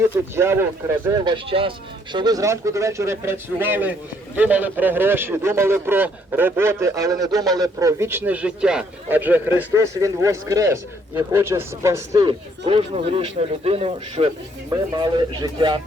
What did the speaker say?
Дьявол краде ваш час, що ви зранку до вечора працювали, думали про гроші, думали про роботи, але не думали про вічне життя. Адже Христос, Він воскрес і хоче спасти кожну грішну людину, щоб ми мали життя.